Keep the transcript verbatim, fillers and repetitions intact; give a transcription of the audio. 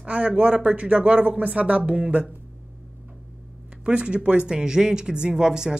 Ah, agora, a partir de agora, eu vou começar a dar bunda. Por isso que depois tem gente que desenvolve esse